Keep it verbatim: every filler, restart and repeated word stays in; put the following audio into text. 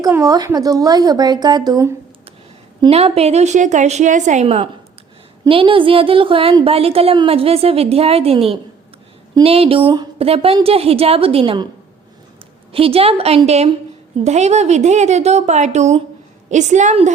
వరహమతుల్లాహి వబర్కాతు. నా పేరు షేక్ అర్షియా సైమా. నేను జియాదుల్ ఖురాన్ బాలికల మద్రసా విద్యార్థిని. నేడు ప్రపంచ హిజాబు దినం. హిజాబ్ అంటే దైవ విధేయతతో పాటు ఇస్లాం.